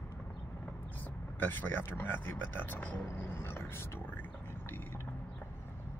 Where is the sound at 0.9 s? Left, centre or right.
Left.